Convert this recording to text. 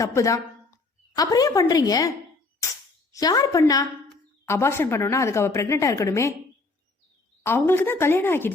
தப்பு தான். அப்புறம் ஏன் பண்றீங்க? யார் பண்ணா? அபார்ஷன் பண்ணோம்னா அதுக்கு அவ பிரெக்னெண்டா இருக்கணுமே. அவங்களுக்கு தான் கல்யாணம் ஆகிடுச்சு.